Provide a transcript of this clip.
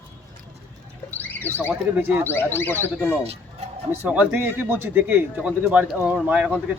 এ সকাল থেকে বেঁচে যেত, এখন কষ্ট পেত না। আমি সকাল থেকে একে বলছি, দেখে যখন থেকে বাড়ি আমার মায়ের এখন থেকে।